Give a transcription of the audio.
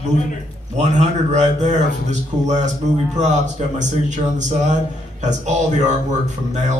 100 right there for this cool ass movie props. Got my signature on the side. Has all the artwork from Nail.